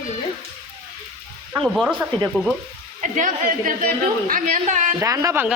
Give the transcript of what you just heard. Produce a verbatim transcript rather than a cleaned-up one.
আঙ্গো বড় সাথীটা কোগো। আমি ডান্ডা ভাঙ্গা।